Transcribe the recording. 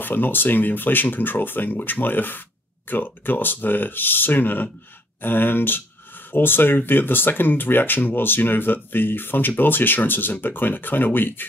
For not seeing the inflation control thing, which might have got us there sooner. And also the second reaction was, you know, that the fungibility assurances in Bitcoin are kind of weak.